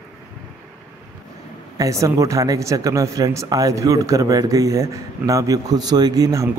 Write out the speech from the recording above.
एहसन को उठाने के चक्कर में फ्रेंड्स आयत भी उठकर बैठ गई है, ना अब ये खुद सोएगी ना हमको।